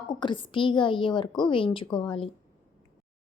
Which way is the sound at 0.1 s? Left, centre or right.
Centre.